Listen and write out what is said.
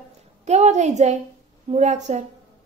કેવો થઈ જાય મૂળાક્ષર?